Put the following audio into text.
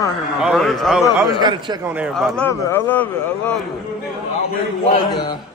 Always, always, always got to check on everybody. I love it. I love it. I love it. Always the white guy.